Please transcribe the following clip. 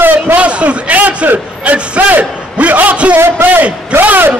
The apostles answered and said, we ought to obey God.